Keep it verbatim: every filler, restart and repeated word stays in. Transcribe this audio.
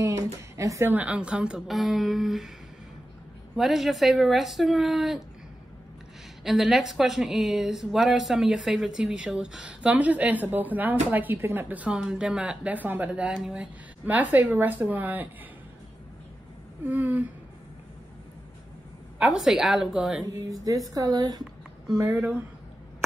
And feeling uncomfortable. Um, what is your favorite restaurant? And the next question is, what are some of your favorite T V shows? So I'm gonna just answer both because I don't feel like keep picking up this phone. Then my that phone about to die anyway. My favorite restaurant, mm, I would say Olive Garden. Use this color, Myrtle.